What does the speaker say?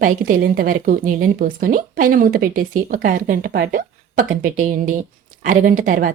పైకి తేలేంత వరకు నీళ్ళని పోసుకొని పైన మూత పెట్టేసి ఒక అరగంట పాటు పక్కన పెట్టేయండి. అరగంట తర్వాత.